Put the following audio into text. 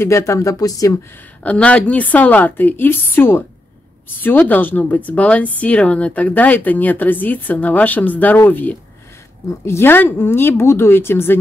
Себя там, допустим, на одни салаты, и все. Все должно быть сбалансировано, тогда это не отразится на вашем здоровье. Я не буду этим заниматься.